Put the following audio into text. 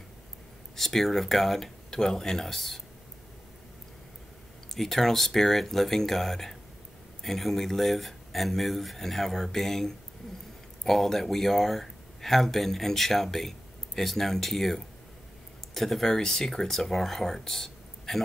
Spirit of God, dwell in us. Eternal Spirit, living God, in whom we live and move and have our being, all that we are, have been, and shall be, is known to you, to the very secrets of our hearts, and